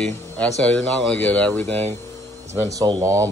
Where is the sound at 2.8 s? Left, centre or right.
Centre.